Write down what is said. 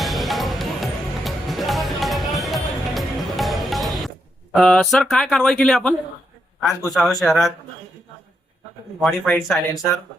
Sir, काय कारवाई केली आपण? आज भुसावळ शहरात मॉडिफाईड सायलेन्सर.